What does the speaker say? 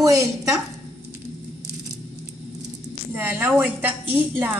Vuelta, le dan la vuelta y la